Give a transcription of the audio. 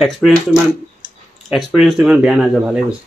এক্সপিৰিয়েঞ্চটো ইমান বেয়া নাই যোৱা, ভালেই গৈছে।